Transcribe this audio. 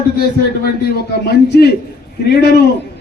చేసేటువంటి ఒక మంచి క్రీడను.